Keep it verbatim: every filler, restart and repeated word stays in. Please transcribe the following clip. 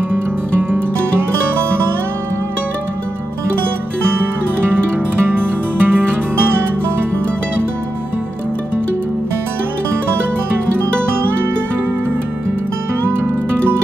(no speech)